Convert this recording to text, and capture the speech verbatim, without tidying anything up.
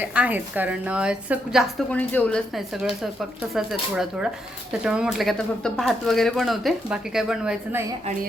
आहेत, कारण अ, स- जास्त कोणी जेवलंच नाही, सगळं स्वयंपाक तसाच आहे थोडा थोडा. त्याच्यामुळे म्हटलं की आता फक्त भात वगैरे बनवते, बाकी काय बनवायचं नाही आहे. आणि.